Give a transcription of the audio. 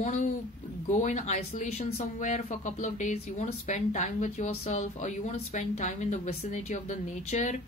Want to go in isolation somewhere for a couple of days, you want to spend time with yourself, or you want to spend time in the vicinity of the nature.